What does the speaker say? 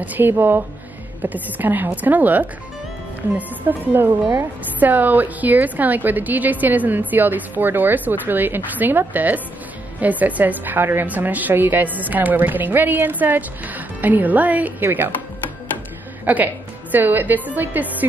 The table, but this is kind of how it's gonna look. And this is the floor. So here's kind of like where the DJ stand is, and then see all these four doors. So what's really interesting about this is that it says powder room. So I'm gonna show you guys, this is kind of where we're getting ready and such. I need a light. Here we go. Okay, so this is like this